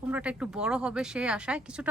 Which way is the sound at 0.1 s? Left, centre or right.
Centre.